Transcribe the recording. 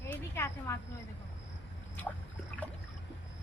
এইদিকে আছে মাছগুলো, দেখো।